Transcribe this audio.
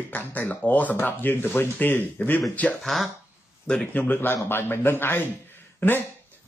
កាន់តែល្អសម្រាប់យើងទៅវិញទេ។ វាបញ្ជាក់ថា ដូចដែលខ្ញុំលើកឡើងអម្បាញ់មិញនឹងឯងណា។